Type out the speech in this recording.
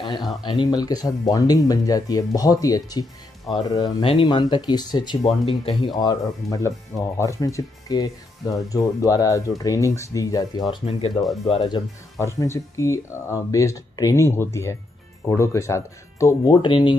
Animal के साथ bonding बन जाती है बहुत ही अच्छी। और मैं नहीं मानता कि इससे अच्छी बॉन्डिंग कहीं और, मतलब हॉर्समैनशिप के जो द्वारा जो ट्रेनिंग्स दी जाती है हॉर्समैन के द्वारा, जब हॉर्समैनशिप की बेस्ड ट्रेनिंग होती है घोड़ों के साथ, तो वो ट्रेनिंग।